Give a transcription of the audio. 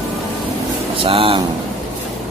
Pasang.